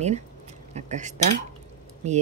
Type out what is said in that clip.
Mira, acá está.